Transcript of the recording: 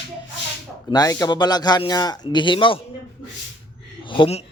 Naay kababalaghan nga gihimo.